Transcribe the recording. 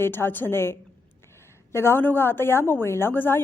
ထားခြင်းနဲ့ ၎င်းတို့က တရားမဝင်လောင်းကစား